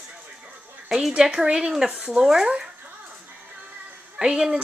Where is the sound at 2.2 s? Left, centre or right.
Centre.